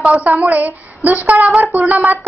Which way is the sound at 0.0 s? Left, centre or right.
Right.